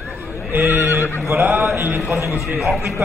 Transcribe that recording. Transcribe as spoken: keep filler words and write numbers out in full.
Et voilà, et il est troisième aussi du Grand Prix de Paris.